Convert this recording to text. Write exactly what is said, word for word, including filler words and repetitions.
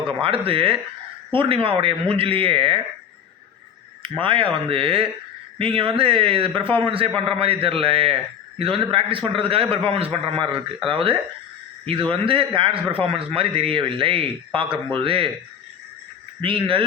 அடுத்து பூர்ணிமாவுடைய மூஞ்சிலேயே மாயா வந்து, நீங்கள் வந்து இது பெர்ஃபார்மன்ஸே பண்ணுற மாதிரி தெரில, இது வந்து ப்ராக்டிஸ் பண்ணுறதுக்காக பெர்ஃபார்மன்ஸ் பண்ணுற மாதிரி இருக்குது. அதாவது இது வந்து டான்ஸ் பெர்ஃபார்மன்ஸ் மாதிரி தெரியவில்லை பார்க்கும்போது. நீங்கள்.